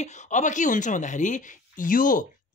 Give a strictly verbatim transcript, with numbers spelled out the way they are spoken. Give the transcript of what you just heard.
अब के हुन्छ भन्दाखेरि यो।